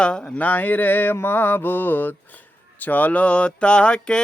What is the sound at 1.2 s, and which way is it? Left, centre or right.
Mantra, left.